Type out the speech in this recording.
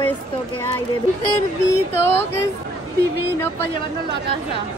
Esto que hay de un cerdito que es divino para llevárnoslo a casa.